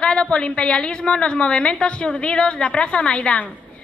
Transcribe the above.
Polo imperialismo nos movementos xurdidos da Praza Maidán.